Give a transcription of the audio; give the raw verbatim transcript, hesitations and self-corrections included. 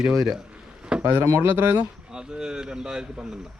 ഇരുപത് രൂപ. അപ്പോൾ മോഡൽ എത്രയായിരുന്നു? അത് രണ്ടായിരത്തി പന്ത്രണ്ട്.